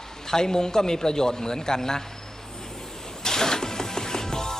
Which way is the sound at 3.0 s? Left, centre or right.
Centre.